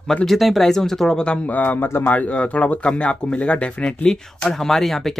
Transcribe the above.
मतलब जितना भी प्राइस है उनसे थोड़ा बहुत हम मतलब थोड़ा बहुत कम में आपको मिलेगा डेफिनेटली। और हमारे यहाँ पे।